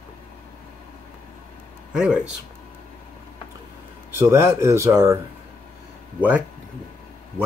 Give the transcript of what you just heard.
Anyways, so that is our